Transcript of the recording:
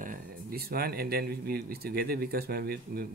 This one, and then we together, because when we